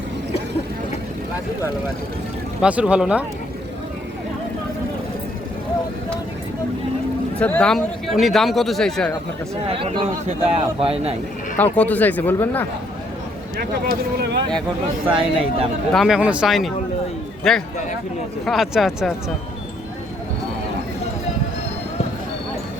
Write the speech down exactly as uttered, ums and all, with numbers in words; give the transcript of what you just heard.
বাছুর ভালো না? আচ্ছা, দাম উনি দাম কত চাইছে আপনার কাছে? এখনো সেটা হয় নাই। তাও কত চাইছে বলবেন না? এখনো চাই নাই দাম। দাম এখনো চাইনি। দেখ, আচ্ছা আচ্ছা আচ্ছা।